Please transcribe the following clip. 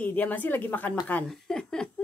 Dia masih lagi makan-makan.